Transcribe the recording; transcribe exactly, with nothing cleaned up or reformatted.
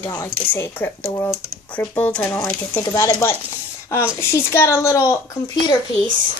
Don't like to say the word crippled. I don't like to think about it, but um, she's got a little computer piece.